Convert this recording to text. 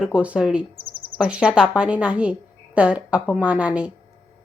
कोसळली. पश्चात्तापाने नाही, तर अपमानाने.